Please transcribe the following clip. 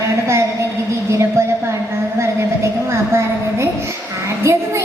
പറഞ്ഞു എനിക്ക് ദീദിനെ പോലെ പാടണമെന്ന് പറഞ്ഞപ്പോഴത്തേക്കും വാപ്പ പറഞ്ഞത് ആദ്യമൊന്നും.